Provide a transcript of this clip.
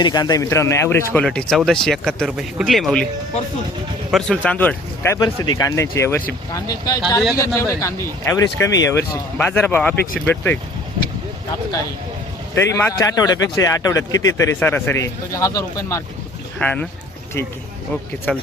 कांदा आहे मित्रांनो, ॲव्हरेज क्वालिटी, 1471 रुपये. कुठली आहे माऊली? परसूल चांदवड. काय परिस्थिती कांद्याची यावर्षी? कांदे काय? कांदे ॲव्हरेज कमी आहे यावर्षी. बाजारभाव अपेक्षित भेटतोय? काय? तरी मागच्या आठवड्यापेक्षा या आठवड्यात किती तरी सरासरी आहे? तरी 1000 रुपये मार्केट. हा ना, ठीक आहे, ओके, चाल.